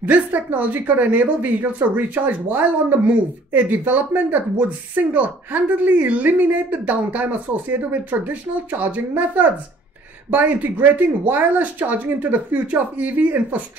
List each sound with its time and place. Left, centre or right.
0.0 s a woman's voice: right